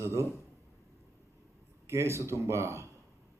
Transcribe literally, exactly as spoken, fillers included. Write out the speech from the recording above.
ಅದು ಕೇಸು ತುಂಬ.